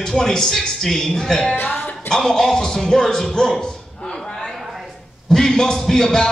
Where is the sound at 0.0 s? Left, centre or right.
Centre.